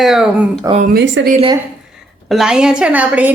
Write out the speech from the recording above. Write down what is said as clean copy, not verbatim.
મિશ્રીને એટલે અહીંયા છે ને આપણે.